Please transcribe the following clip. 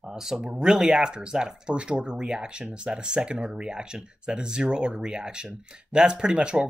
So we're really after, is that a first order reaction? Is that a second order reaction? Is that a zero order reaction? That's pretty much what we're